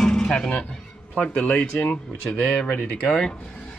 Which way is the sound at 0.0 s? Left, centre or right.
Centre.